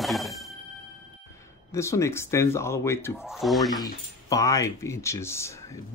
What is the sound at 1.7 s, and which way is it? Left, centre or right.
Speech, centre.